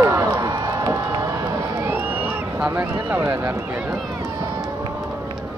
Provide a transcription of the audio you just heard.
સામે કેટલા બધા ચાલુ થયા છે?